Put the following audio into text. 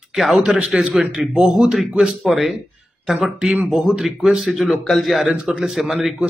କି ଆଉ ଥରେ ଷ୍ଟେଜକୁ ଏଣ୍ଟ୍ରି। ବହୁତ ରିକ୍ୱେଷ୍ଟ ପରେ ତାଙ୍କ ଟିମ୍, ବହୁତ ରିକ୍ୱେଷ୍ଟ, ସେ ଯୋଉ ଲୋକାଲ ଯିଏ ଆରେଞ୍ଜ କରିଥିଲେ ସେମାନେ ରିକ୍ୱେଷ୍ଟ।